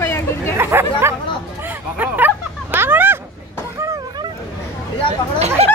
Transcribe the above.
पकड़ो।